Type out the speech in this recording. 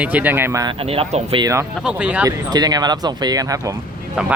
นี่คิดยังไงมา อันนี้รับส่งฟรีเนาะ รับส่งฟรีครับ คิดยังไงมารับส่งฟรีกันครับผมสัมภาษณ์